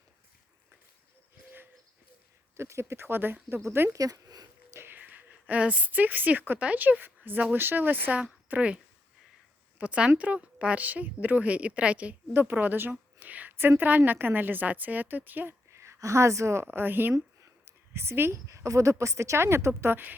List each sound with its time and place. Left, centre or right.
2.6 s a woman's voice: right
3.6 s a woman's voice: right
3.9 s speech: right
4.7 s a woman's voice: right
12.3 s a woman's voice: right
15.7 s speech: right
16.6 s a woman's voice: right